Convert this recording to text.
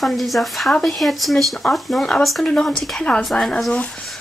Von dieser Farbe her ziemlich in Ordnung, aber es könnte noch ein Tick heller sein. Also